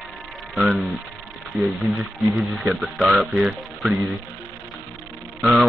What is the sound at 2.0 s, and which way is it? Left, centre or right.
Speech, centre.